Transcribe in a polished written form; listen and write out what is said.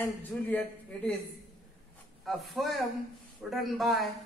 And Juliet. It is a poem written by